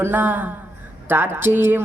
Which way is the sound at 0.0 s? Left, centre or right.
Right.